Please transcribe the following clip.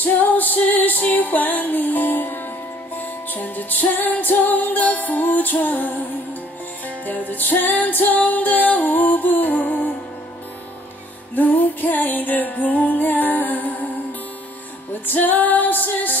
就是喜欢你，穿着传统的服装，跳着传统的舞步，路开的姑娘，我就是。